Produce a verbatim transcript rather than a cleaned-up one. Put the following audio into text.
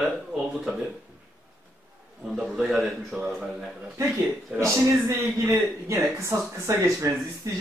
Oldu tabii. Onu da burada yad etmiş olalım her ne kadar. Peki Selam. işinizle ilgili yine kısa kısa geçmenizi isteyeceğim.